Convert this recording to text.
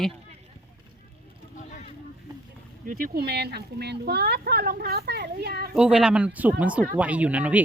อยู่ที่ครูแมนถามครูแมนดู เฟิร์สถอดรองเท้าแตะหรือยัง โอ้เวลามันสุกมันสุกไวอยู่นะเนาะพี่